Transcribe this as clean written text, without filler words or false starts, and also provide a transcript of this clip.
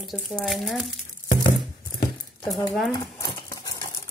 Bardzo fajne. To chowam.